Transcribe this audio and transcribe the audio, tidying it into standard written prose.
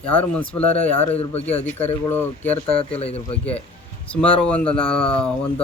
ಯಾರು ಮುನ್ಸಿಪಲರ, ಯಾರು ಇದ್ರ ಬಗ್ಗೆ ಅಧಿಕಾರಿಗಳು ಕೇರ್ ತಗೋತಿಲ್ಲ ಇದ್ರ ಬಗ್ಗೆ. ಸುಮಾರು ಒಂದು.